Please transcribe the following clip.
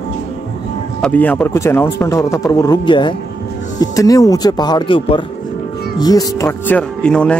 अभी यहाँ पर कुछ अनाउंसमेंट हो रहा था पर वो रुक गया है। इतने ऊंचे पहाड़ के ऊपर ये स्ट्रक्चर इन्होंने।